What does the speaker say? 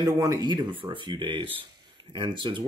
I want to eat them for a few days. And since